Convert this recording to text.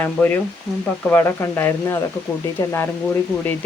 പഴംപൊരിയും പക്കവടൊക്കെ ഉണ്ടായിരുന്നു. അതൊക്കെ കൂട്ടിയിട്ട് എല്ലാവരും കൂടി കൂടിയിട്ട്.